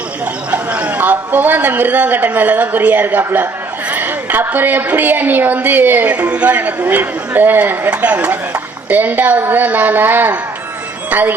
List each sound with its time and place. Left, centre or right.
0.5 s a man's voice: right